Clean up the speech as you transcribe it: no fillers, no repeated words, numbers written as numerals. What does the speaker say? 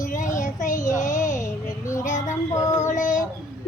இளையசையே வெள்ளிரதம் போலே.